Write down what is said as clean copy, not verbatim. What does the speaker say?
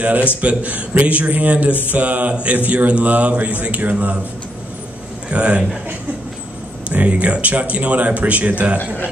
At us, but raise your hand if you're in love or you think you're in love. Go ahead. There you go. Chuck, you know what? I appreciate that.